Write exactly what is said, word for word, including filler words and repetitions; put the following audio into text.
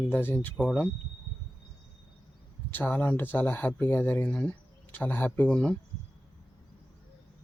దర్శించుకోవడం చాలా అంటే చాలా హ్యాపీగా జరిగిందండి. చాలా హ్యాపీగా ఉన్నాం.